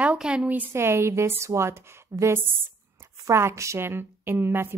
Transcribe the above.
How can we say this what? This fraction in mathematics?